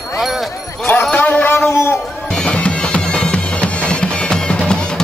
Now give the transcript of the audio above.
Квартал Ораново.